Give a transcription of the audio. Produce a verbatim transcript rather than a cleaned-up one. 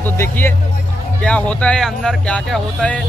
तो देखिए क्या होता है अंदर, क्या क्या होता है।